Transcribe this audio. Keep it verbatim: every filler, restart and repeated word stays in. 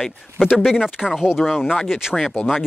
But they're big enough to kind of hold their own, not get trampled, not get